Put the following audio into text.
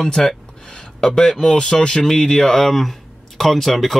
A bit more social media content, because